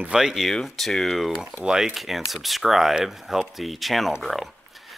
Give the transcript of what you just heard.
Invite you to like and subscribe, help the channel grow.